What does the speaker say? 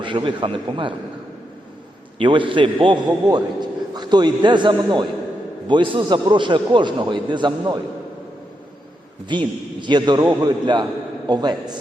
Живих, а не померлих. І ось цей Бог говорить: хто йде за мною, бо Ісус запрошує кожного: йди за мною. Він є дорогою для овець.